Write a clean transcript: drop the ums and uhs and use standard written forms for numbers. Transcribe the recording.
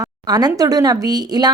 అనంతుడు నవ్వి ఇలా.